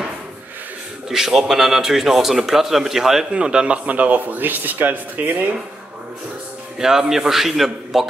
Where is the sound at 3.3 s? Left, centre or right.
Centre; by 5.4 s right.